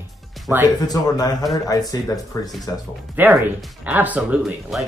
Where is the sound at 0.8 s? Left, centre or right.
Left.